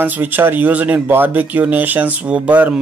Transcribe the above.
Which are used in Barbeque Nations, Uber,